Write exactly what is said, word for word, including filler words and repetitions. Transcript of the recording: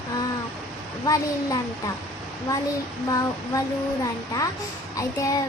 వాళ్ళ ఇల్లు అంట, వాళ్ళ వాళ్ళ ఊరంట. అయితే.